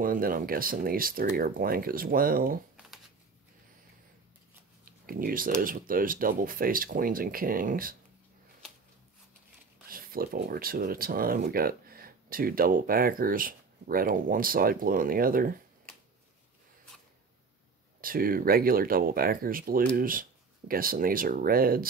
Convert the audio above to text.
And then I'm guessing these three are blank as well. You can use those with those double-faced queens and kings. Just flip over two at a time. We got two double backers, red on one side, blue on the other. Two regular double backers, blues. I'm guessing these are reds.